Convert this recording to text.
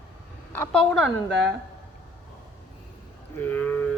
아빠 오라는데.